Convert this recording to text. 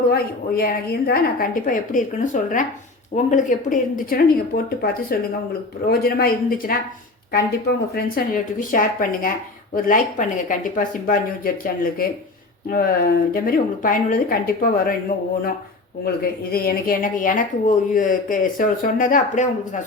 எனக்கு இருந்தால் நான் கண்டிப்பாக எப்படி இருக்குன்னு சொல்கிறேன். உங்களுக்கு எப்படி இருந்துச்சுன்னா நீங்கள் போட்டு பார்த்து சொல்லுங்கள். உங்களுக்கு பிரயோஜனமாக இருந்துச்சுன்னா கண்டிப்பாக உங்கள் ஃப்ரெண்ட்ஸ் அண்ட் ரிலேட்டிவ்க்கு ஷேர் பண்ணுங்கள். ஒரு லைக் பண்ணுங்கள் கண்டிப்பாக சிம்பா நியூ ஜெட் சேனலுக்கு. இதேமாதிரி உங்களுக்கு பயனுள்ளது கண்டிப்பாக வரும். இனிமேல் ஓணும் உங்களுக்கு. இது எனக்கு எனக்கு எனக்கு சொன்னதை அப்படியே உங்களுக்கு நான்.